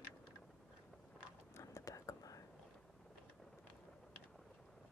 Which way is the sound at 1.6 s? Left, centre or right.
Left.